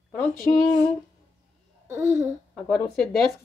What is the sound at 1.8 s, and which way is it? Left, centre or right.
Speech, centre.